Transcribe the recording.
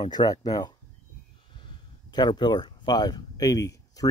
On track now. Caterpillar 583.